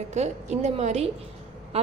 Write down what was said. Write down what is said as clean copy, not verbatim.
இந்த மாதிரி.